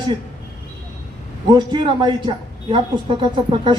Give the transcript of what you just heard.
गोष्टी रमाईच्या या पुस्तकाचं प्रकाशन.